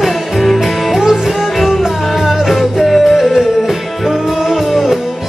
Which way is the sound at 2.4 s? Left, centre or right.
Centre.